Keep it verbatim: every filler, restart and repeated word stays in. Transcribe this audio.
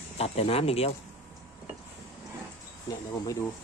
ตัดแต่น้ำอย่างเดียว เนี่ยเดี๋ยวผมให้ดู